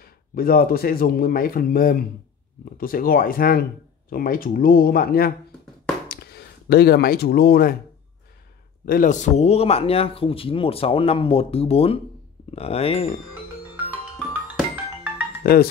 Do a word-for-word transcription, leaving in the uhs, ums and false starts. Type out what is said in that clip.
Bây giờ tôi sẽ dùng cái máy phần mềm, tôi sẽ gọi sang cho máy chủ lô các bạn nhé. Đây là máy chủ lô này. Đây là số các bạn nhé, không chín một sáu năm một bốn bốn. Đấy. Đây là